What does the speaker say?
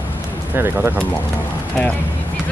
即係你覺得佢蒙係嘛？係啊。